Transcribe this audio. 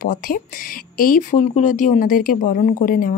পথে এই ফুলগুলো দিয়ে ওনাদেরকে বরণ করে নেওয়া।